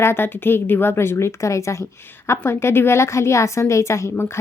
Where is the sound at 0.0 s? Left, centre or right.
Left.